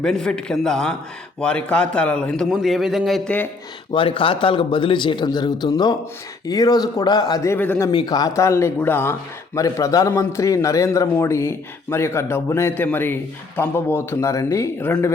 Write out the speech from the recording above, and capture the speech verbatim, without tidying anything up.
Benefit కింద వారి ఖాతాలలో ఇంతకుముందు ఏ విధంగా అయితే వారి ఖాతాలకు బదిలీ చేయటం జరుగుతుందో, ఈరోజు కూడా అదే విధంగా మీ ఖాతాలని కూడా మరి ప్రధానమంత్రి నరేంద్ర మోడీ మరి యొక్క డబ్బునైతే మరి పంపబోతున్నారండి. రెండు.